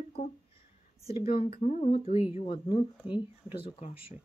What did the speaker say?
С ребенком, ну вот вы ее одну и разукрашиваете.